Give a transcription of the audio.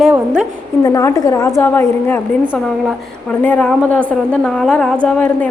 வந்து இந்த நாட்டுக்கு ராஜாவாக இருங்க அப்படின்னு சொன்னாங்களாம். உடனே ராமதாசர் வந்து நான்லாம் ராஜாவாக இருந்து.